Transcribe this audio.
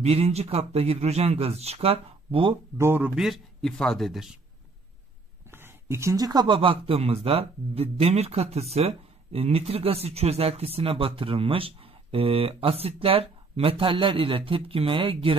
Birinci kapta hidrojen gazı çıkar. Bu doğru bir ifadedir. İkinci kaba baktığımızda demir katısı nitrik asit çözeltisine batırılmış. Asitler metaller ile tepkimeye girer.